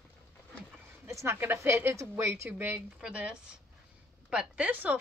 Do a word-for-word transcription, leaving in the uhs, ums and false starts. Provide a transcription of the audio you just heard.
It's not gonna fit. It's way too big for this. But this will